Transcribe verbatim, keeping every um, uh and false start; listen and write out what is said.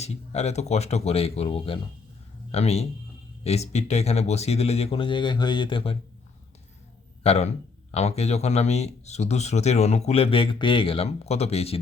আর এত কষ্ট করে এ করবো কেন? আমি এই স্পিডটা এখানে বসিয়ে দিলে যে কোনো জায়গায় হয়ে যেতে পারে। কারণ আমাকে যখন আমি শুধু স্রোতের অনুকূলে বেগ পেয়ে গেলাম, কত পেয়েছি?